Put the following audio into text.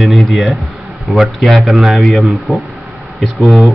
नहीं दिया है, बट क्या करना है अभी हमको इसको।